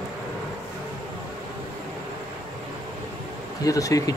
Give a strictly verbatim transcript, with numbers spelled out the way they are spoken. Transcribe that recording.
ये तस्वीर।